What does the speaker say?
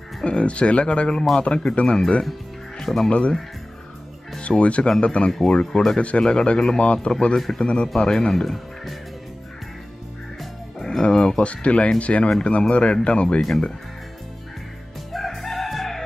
ചില കടകളിൽ മാത്രം കിട്ടുന്നുണ്ട്, പക്ഷെ നമ്മളത് ചോദിച്ച് കണ്ടെത്തണം. കോഴിക്കോടൊക്കെ ചില കടകളിൽ മാത്രം ഇപ്പോൾ അത് കിട്ടുന്നുണ്ടെന്ന് പറയുന്നുണ്ട്. ഫസ്റ്റ് ലൈൻ ചെയ്യാൻ വേണ്ടിയിട്ട് നമ്മൾ റെഡാണ് ഉപയോഗിക്കേണ്ടത്.